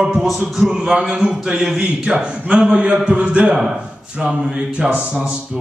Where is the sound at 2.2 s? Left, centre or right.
Right.